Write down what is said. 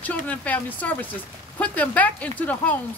Children and Family Services, put them back into the homes.